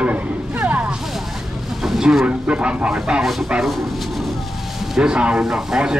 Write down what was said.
好啊啦，好啊啦。这份阁芳芳的150咯，这三份咯，五。